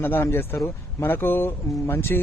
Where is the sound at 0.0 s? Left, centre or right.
Left.